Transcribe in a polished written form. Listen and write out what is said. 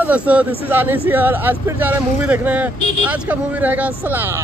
दोस्तों, this is Anis here. आज फिर जा रहे हैं मूवी देखने। आज का मूवी रहेगा सलार।